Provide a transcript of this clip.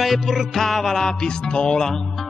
E portava la pistola.